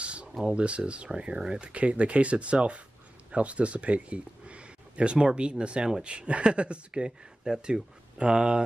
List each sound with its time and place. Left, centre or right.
0.0 s a sound: right
0.4 s speech: right
7.1 s speech: centre